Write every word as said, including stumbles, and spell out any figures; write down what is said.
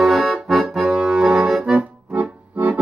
(no speech)